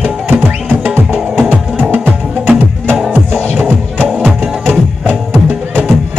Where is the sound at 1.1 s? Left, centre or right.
Right.